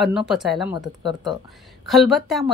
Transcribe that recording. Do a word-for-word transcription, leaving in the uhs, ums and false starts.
अन्न पचायला मदत करतं. खलबत्त्यामध्ये.